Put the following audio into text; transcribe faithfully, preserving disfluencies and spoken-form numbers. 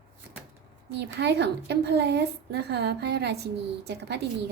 มีไพ่ของ Empress นะคะไพ่ราชินีจักรพรรดินี